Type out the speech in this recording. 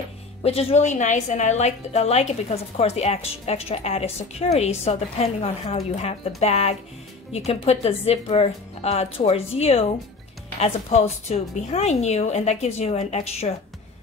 which is really nice. And I like it because, of course, the extra added security. So depending on how you have the bag, you can put the zipper towards you as opposed to behind you, and that gives you an extra